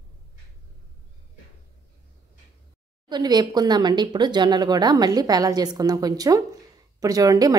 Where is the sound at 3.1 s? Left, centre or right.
Centre.